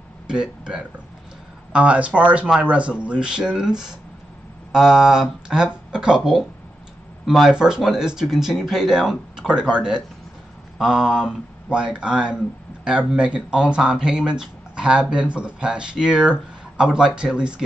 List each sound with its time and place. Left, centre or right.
0.3 s speech: centre